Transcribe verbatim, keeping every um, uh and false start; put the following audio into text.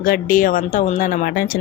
గడ్డి అవంతా ఉందన్నమాట. చిన్న.